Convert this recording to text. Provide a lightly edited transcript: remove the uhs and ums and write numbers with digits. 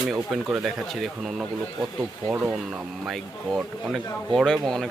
আমি ওপেন করে দেখাচ্ছি, দেখুন ওড়নাগুলো কত বড় ওড়না, মাই গড, অনেক বড় এবং অনেক।